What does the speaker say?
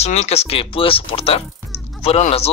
Las únicas que pude soportar fueron las dos.